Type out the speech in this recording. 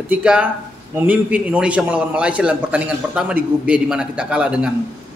Ketika memimpin Indonesia melawan Malaysia dalam pertandingan pertama di grup B di mana kita kalah dengan